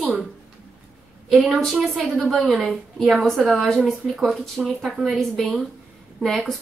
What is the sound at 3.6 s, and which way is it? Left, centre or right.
Speech, centre.